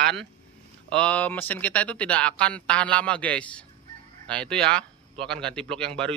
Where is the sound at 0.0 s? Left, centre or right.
Centre.